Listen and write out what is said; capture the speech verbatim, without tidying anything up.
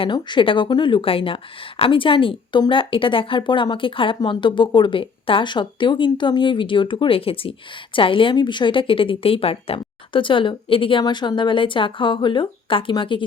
কেন সেটা কখনো লুকাই না। আমি জানি তোমরা এটা দেখার পর আমাকে খারাপ মন্তব্য করবে, তা সত্ত্বেও কিন্তু আমি ওই ভিডিওটুকু রেখেছি। চাইলে আমি বিষয়টা কেটে দিতেই পারতাম। তো চলো, এদিকে আমার সন্ধ্যাবেলায় চা খাওয়া হলো, কাকিমাকে।